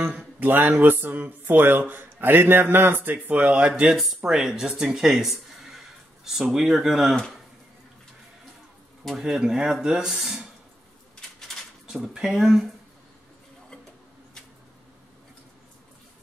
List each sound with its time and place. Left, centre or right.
0.4 s speech: right
3.9 s speech: centre
9.1 s speech: centre
11.1 s a sound: centre
11.9 s speech: centre